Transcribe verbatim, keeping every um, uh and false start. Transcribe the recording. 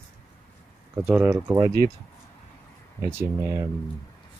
Которая руководит этими.